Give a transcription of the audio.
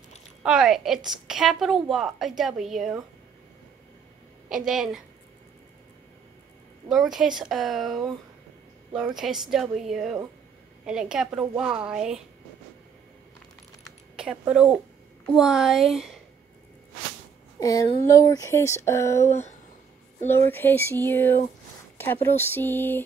Alright, it's capital Y, W, and then lowercase o, lowercase w, and then capital Y, capital Y, and lowercase o, lowercase u, capital C,